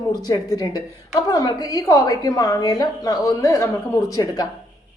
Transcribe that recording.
മുറിച്ചെടുത്തിട്ടുണ്ട്. അപ്പോൾ നമുക്ക് ഈ കോവയ്ക്ക് മാങ്ങയെല്ലാം ഒന്ന് നമുക്ക് മുറിച്ചെടുക്കാം.